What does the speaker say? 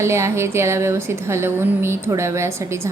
आले आहेत. याला व्यवस्थित हलवून मी थोड्या वेळासाठी.